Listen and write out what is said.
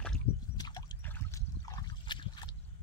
(no speech)